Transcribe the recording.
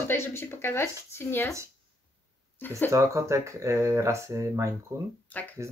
Tutaj, żeby się pokazać, czy nie? Jest to kotek rasy Maine Coon. Tak. Jest